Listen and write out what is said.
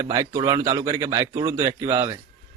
Bike તોડવાનું ચાલુ કરી કે બાઇક તોડું તો એક્ટિવા આવે.